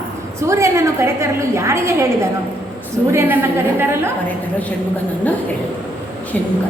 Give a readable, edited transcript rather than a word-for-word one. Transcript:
ಸೂರ್ಯನನ್ನು ಕರೆತರಲು ಯಾರಿಗೆ ಹೇಳಿದನು? ಸೂರ್ಯನನ್ನು ಕರೆತರಲು ಕರೆತರಲು ಷಣ್ಮುಖನನ್ನು ಹೇಳಿ. ಷಣ್ಮುಖ.